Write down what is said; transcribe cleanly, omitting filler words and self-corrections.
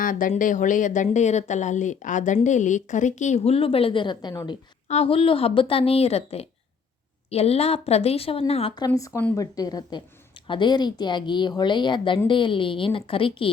ದಂಡೆ, ಹೊಳೆಯ ದಂಡೆ ಇರುತ್ತಲ್ಲ, ಅಲ್ಲಿ ಆ ದಂಡೆಯಲ್ಲಿ ಕರಿಕಿ ಹುಲ್ಲು ಬೆಳೆದಿರುತ್ತೆ ನೋಡಿ. ಆ ಹುಲ್ಲು ಹಬ್ಬತಾನೇ ಇರುತ್ತೆ, ಎಲ್ಲ ಪ್ರದೇಶವನ್ನು ಆಕ್ರಮಿಸ್ಕೊಂಡು ಬಿಟ್ಟಿರುತ್ತೆ. ಅದೇ ರೀತಿಯಾಗಿ ಹೊಳೆಯ ದಂಡೆಯಲ್ಲಿ ಏನು ಕರಿಕಿ.